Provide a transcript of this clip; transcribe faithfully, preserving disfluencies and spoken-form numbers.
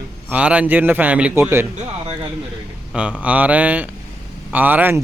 ആറ് അഞ്ചിന്റെ family cot വരും. ആറേകാലും വരും ഇതില്. ആ, ആറ് ആറ് അഞ്ച്.